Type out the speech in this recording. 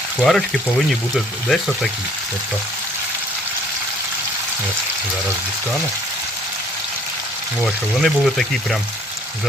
Шкварочки повинні бути десь отакі. Тобто, ось зараз дістану. Ось, щоб вони були такі прям.